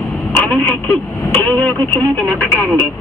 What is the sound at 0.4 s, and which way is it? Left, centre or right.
Speech, centre.